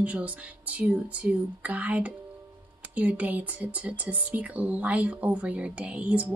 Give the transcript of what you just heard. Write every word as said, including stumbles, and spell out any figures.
Angels to, to guide your day, to, to, to speak life over your day. He's